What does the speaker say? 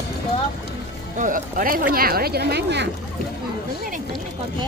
Rồi ở đây thôi nha, ở đây cho nó mát nha. Đứng đây này, đứng đây coi.